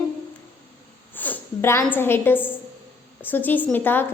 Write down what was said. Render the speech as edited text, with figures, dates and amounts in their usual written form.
Branch head Suchismita.